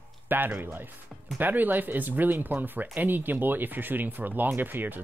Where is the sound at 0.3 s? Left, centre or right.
Right.